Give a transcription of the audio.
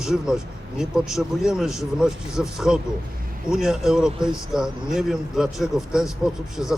Żywność. Nie potrzebujemy żywności ze wschodu. Unia Europejska, nie wiem dlaczego w ten sposób się zachowuje.